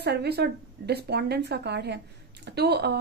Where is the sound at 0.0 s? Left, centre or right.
Right.